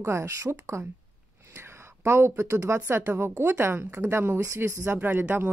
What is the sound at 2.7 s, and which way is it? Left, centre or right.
A woman's voice, right.